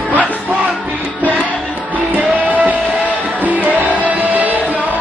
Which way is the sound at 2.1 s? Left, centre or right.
Right.